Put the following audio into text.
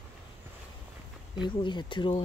외국에서 들어온.